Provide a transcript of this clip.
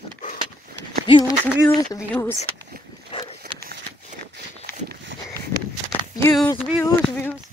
Views, views, views. Views, views, views.